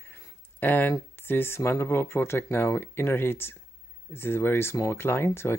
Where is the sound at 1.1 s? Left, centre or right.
Left.